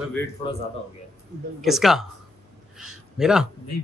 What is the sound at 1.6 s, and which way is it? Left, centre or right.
Speech, centre.